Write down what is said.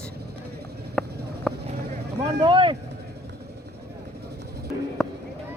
Come on, boy.